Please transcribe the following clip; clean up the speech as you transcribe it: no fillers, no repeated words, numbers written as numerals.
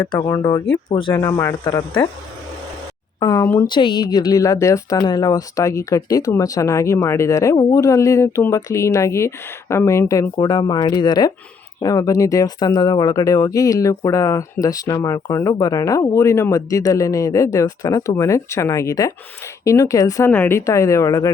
ತಗೊಂಡೋಗಿ ಪೂಜೆನ ಮಾಡ್ತಾರಂತೆ. ಮುಂಚೆ ಈಗಿರಲಿಲ್ಲ, ದೇವಸ್ಥಾನ ಎಲ್ಲ ಹೊಸದಾಗಿ ಕಟ್ಟಿ ತುಂಬ ಚೆನ್ನಾಗಿ ಮಾಡಿದ್ದಾರೆ. ಊರಲ್ಲಿ ತುಂಬ ಕ್ಲೀನಾಗಿ ಮೇಂಟೈನ್ ಕೂಡ ಮಾಡಿದ್ದಾರೆ. ಬನ್ನಿ, ದೇವಸ್ಥಾನದ ಒಳಗಡೆ ಹೋಗಿ ಇಲ್ಲೂ ಕೂಡ ದರ್ಶನ ಮಾಡಿಕೊಂಡು ಬರೋಣ. ಊರಿನ ಮಧ್ಯದಲ್ಲೇ ಇದೆ ದೇವಸ್ಥಾನ, ತುಂಬಾ ಚೆನ್ನಾಗಿದೆ. ಇನ್ನು ಕೆಲಸ ನಡೀತಾ ಇದೆ ಒಳಗಡೆ.